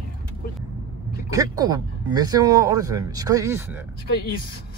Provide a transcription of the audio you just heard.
結構目線はあれですね。視界いいですね。視界いいっす。